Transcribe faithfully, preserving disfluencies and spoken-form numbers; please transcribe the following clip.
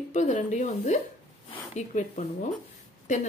இப்போ இது ரெண்டையும் வந்து ஈக்குவேட் பண்ணுவோம். டென்.